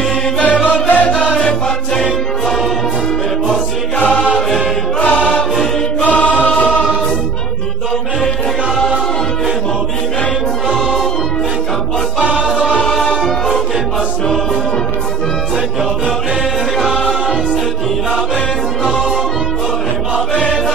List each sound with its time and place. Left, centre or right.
0.4 s music: left
4.0 s music: left
6.0 s choir: left
12.4 s music: centre
12.8 s music: centre